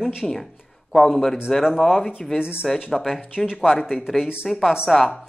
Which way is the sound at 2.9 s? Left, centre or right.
Centre.